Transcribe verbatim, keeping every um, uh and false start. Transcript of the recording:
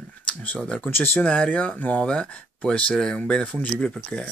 non so, dal concessionario nuova, può essere un bene fungibile perché.